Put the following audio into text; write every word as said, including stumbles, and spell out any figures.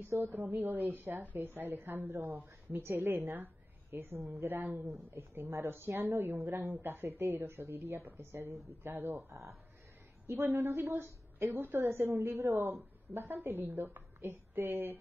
Hizo otro amigo de ella, que es Alejandro Michelena, que es un gran este, marosiano y un gran cafetero, yo diría, porque se ha dedicado a... Y bueno, nos dimos el gusto de hacer un libro bastante lindo. Este,